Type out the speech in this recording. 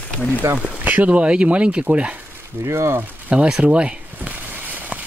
Они там. Еще два, эти маленькие, Коля. Берем. Давай, срывай.